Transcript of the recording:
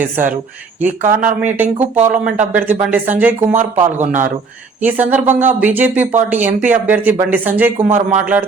చేశారు. ఈ corner meeting కు పార్లమెంట్ అభ్యర్థి బండి సంజయ్ కుమార్ పాల్గొన్నారు. ఈ సందర్భంగా BJP party MP అభ్యర్థి బండి సంజయ్ కుమార్ మాట్లాడుతూ.